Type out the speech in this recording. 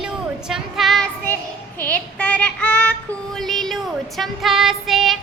લીલું છમ થાશે, ખેતર આખું લીલું છમ થાશે.